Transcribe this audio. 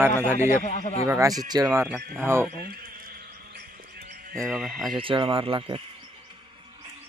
मारणं झाली एक. हे बघा, अशी चेळ मार लागते. हो, हे बघा, अशा चेळ मार लागतात.